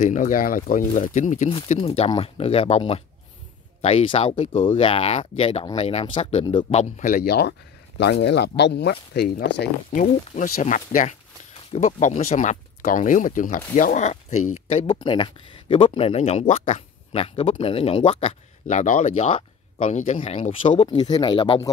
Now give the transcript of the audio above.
Thì nó ra là coi như là 99,9% mà nó ra bông mà. Tại vì sao cái cựa gà giai đoạn này Nam xác định được bông hay là gió, là nghĩa là bông á, thì nó sẽ nhú, nó sẽ mập ra, cái búp bông nó sẽ mập. Còn nếu mà trường hợp gió á, thì cái búp này nè, cái búp này nó nhọn quắt à, nè, cái búp này nó nhọn quắt à, là đó là gió. Còn như chẳng hạn một số búp như thế này là bông không.